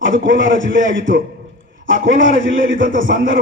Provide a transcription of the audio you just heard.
ಅದು ಕೋಲಾರ ಜಿಲ್ಲೆಯಾಗಿತ್ತು. ಆ ಕೋಲಾರ ಜಿಲ್ಲೆಯಲ್ಲಿದ್ದಂಥ ಸಂದರ್ಭ.